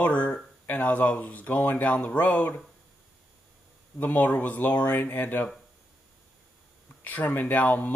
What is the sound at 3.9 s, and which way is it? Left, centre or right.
Speech, left.